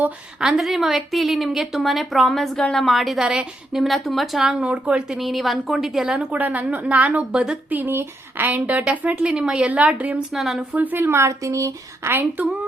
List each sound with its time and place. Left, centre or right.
0.3 s a woman's voice: centre
0.6 s a woman's voice: centre
3.2 s a woman's voice: centre
4.7 s a woman's voice: right
5.0 s a woman's voice: centre
6.1 s a woman's voice: right
10.2 s a woman's voice: centre
10.9 s a woman's voice: right
11.3 s speech: right
12.0 s a woman's voice: right